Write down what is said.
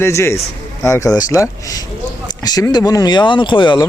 Arkadaşlar. Şimdi bunun yağını koyalım.